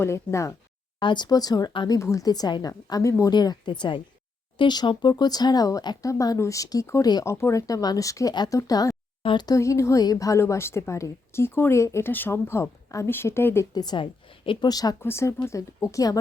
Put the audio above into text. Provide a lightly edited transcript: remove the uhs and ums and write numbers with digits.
বলে, না, 5 বছর আমি ভুলতে চাই না, আমি মনে রাখতে চাই। রক্তের সম্পর্ক ছাড়াও একটা মানুষ কি করে অপর একটা মানুষকে এতটা স্বার্থহীন হয়ে ভালোবাসতে পারে, কি করে এটা সম্ভব, আমি সেটাই দেখতে চাই। এরপর সাক্ষ্য স্যার বললেন, ও কি আমার